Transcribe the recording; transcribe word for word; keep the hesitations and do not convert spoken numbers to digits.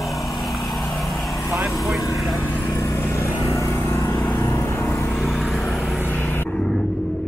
Five point seven.